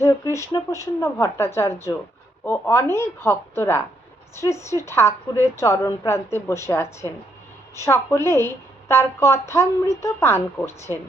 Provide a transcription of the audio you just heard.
কৃষ্ণপ্রসন্ন ভট্টাচার্য ও অনেক ভক্তরা শ্রী শ্রী ঠাকুরের চরণ প্রান্তে বসে আছেন। সকলেই তার কথামৃত পান করছেন।